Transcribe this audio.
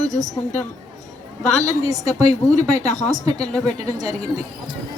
చూసుకుంటాం. వాళ్ళని తీసుకుపోయి ఊరి బయట హాస్పిటల్లో పెట్టడం జరిగింది.